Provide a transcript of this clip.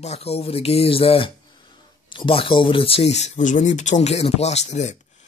Back over the gears there, or back over the teeth, because when you dunk it in a Plastidip,